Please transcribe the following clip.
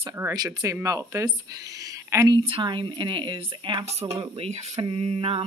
Or I should say melt this anytime, and it is absolutely phenomenal.